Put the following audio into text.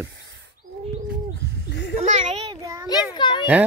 हैं?